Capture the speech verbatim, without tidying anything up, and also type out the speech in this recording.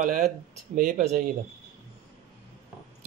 على قد ما يبقى زي ده.